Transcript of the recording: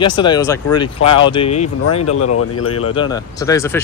Yesterday it was like really cloudy, even rained a little in Iloilo, didn't it? Today's officially